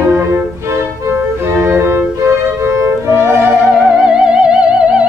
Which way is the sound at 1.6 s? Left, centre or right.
Right.